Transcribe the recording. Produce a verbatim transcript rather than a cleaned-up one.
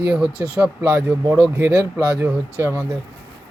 দিয়ে হচ্ছে সব প্লাজো, বড় ঘেরের প্লাজো হচ্ছে আমাদের।